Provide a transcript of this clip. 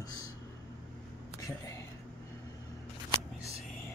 Okay. Let me see.